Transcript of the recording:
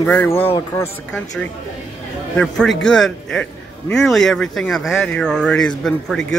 Very well across the country. They're pretty good. Nearly everything I've had here already has been pretty good.